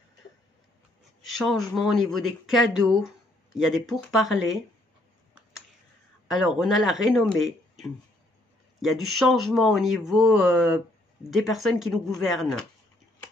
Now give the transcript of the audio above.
Changement au niveau des cadeaux. Il y a des pourparlers. Alors, on a la renommée. Il y a du changement au niveau des personnes qui nous gouvernent.